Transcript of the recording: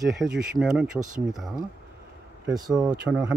해주시면 좋습니다. 그래서 저는 한